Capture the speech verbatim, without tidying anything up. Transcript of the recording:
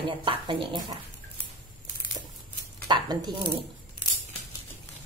เนี่ยตัดมันอย่างเงี้ยค่ะ ตัดมันทิ้งอย่างนี้